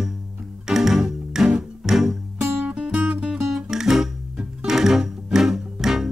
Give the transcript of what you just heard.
(no speech)